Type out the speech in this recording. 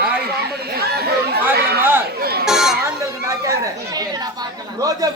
பார்க்கலாமா? ஆண்களுக்கு நான் கேக்குறேன். ரோஜா.